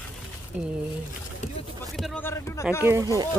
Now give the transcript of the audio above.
Y aquí.